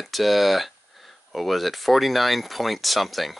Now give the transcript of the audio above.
At, what was it, 49 point something,